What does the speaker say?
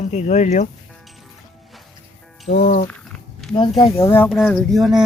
જોઈ લ્યો. તો બસ કાંઈક હવે આપણે વિડીયોને.